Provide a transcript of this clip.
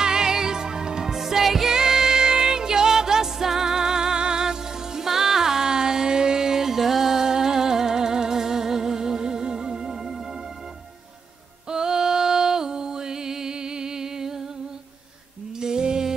Saying you're the sun, my love. Oh, will never.